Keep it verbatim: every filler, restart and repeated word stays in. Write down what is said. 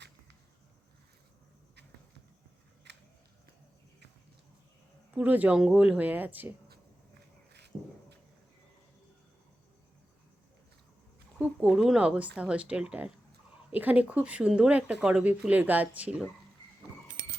পুরো জঙ্গল হয়ে আছে। খুব করুণ অবস্থা হোস্টেলটার। এখানে খুব সুন্দর একটা করবী ফুলের গাছ ছিল।